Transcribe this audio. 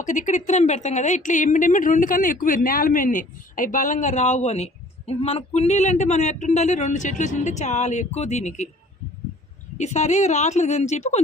ఒక దిక్కడ ఇత్తనం పెడతాం కదా, ఇట్లా ఎమ్మిడెమ్మిడి రెండు కన్నా ఎక్కువ నేల మీద అవి బలంగా రావు అని. మన కుండీలు అంటే మనం ఎట్టుండాలి, రెండు చెట్లు వచ్చింటే చాలా ఎక్కువ దీనికి. ఈ సరిగా రావట్లేదు అని చెప్పి కొంచెం.